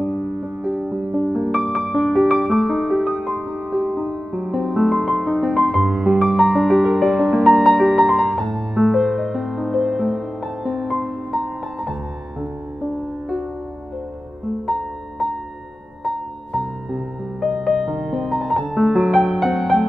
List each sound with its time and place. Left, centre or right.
0.0 s music: centre
1.8 s music: centre
5.8 s music: right
6.3 s music: centre
7.4 s music: centre
8.7 s music: centre
14.7 s music: centre
17.4 s music: centre
17.8 s music: centre
18.3 s music: centre
18.8 s music: centre